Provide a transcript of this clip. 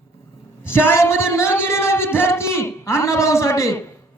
शाळेमध्ये न गेलेला विद्यार्थी अण्णाभाऊ साठे.